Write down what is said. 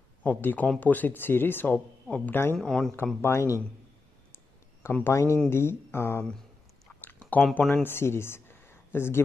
Of the composite series obtained on combining the component series is given.